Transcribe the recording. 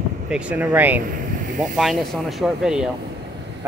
Fixing the rain. You won't find this on a short video.